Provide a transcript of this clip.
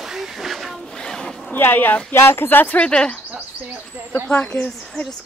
Yeah, because that's where the plaque is. I just